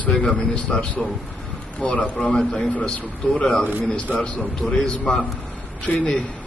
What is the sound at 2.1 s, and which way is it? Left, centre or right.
Speech, left.